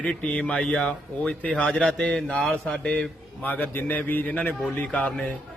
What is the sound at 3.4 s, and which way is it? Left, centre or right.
Speech, left.